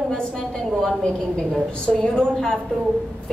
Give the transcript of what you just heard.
Investment and go on making bigger. So you don't have to.